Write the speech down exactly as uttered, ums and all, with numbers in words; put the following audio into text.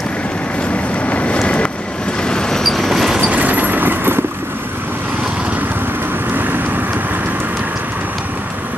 (no speech)